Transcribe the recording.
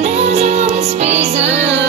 There's always reason.